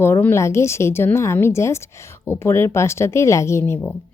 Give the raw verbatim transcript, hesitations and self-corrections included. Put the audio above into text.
গরম লাগে, সেই জন্য আমি জাস্ট ওপরের পাশটাতেই লাগিয়ে নেব।